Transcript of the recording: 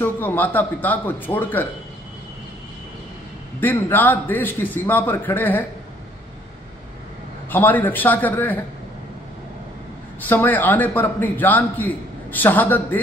को, माता पिता को छोड़कर दिन रात देश की सीमा पर खड़े हैं, हमारी रक्षा कर रहे हैं। समय आने पर अपनी जान की शहादत दे।